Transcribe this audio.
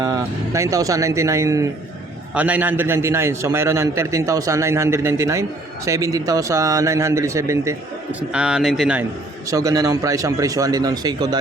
9,099, 999. So mayroon ng 13,999, 17,970 99. So ganun ang price, ang presyohan din ng Seiko.